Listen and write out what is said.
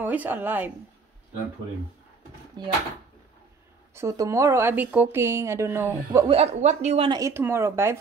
Oh, he's alive. Don't put him. Yeah. So tomorrow I'll be cooking. I don't know. What do you want to eat tomorrow, babe?